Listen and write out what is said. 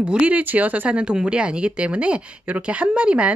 무리를 지어서 사는 동물이 아니기 때문에 이렇게 한 마리만.